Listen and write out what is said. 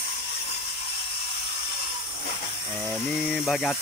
Ni bahagian.